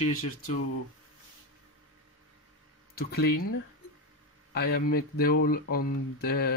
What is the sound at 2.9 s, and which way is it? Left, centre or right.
Speech, left.